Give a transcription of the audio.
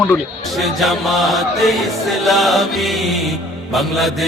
মণ্ডলী। জামাতে ইসলামী বাংলাদেশ।